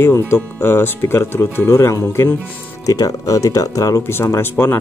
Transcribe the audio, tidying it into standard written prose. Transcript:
Untuk speaker dulur-dulur yang mungkin tidak terlalu bisa merespon.